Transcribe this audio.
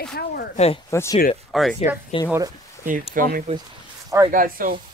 Hey, let's shoot it. All right, here. Can you hold it? Can you film me, please? All right, guys, so.